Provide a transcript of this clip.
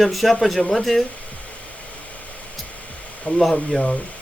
Şey yapacağım, hadi. Allah'ım ya.